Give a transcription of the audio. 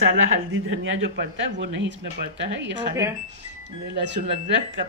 मसाला, हल्दी, धनिया जो पड़ता है वो नहीं इसमें पड़ता है। ये खाली लहसुन अदरक का।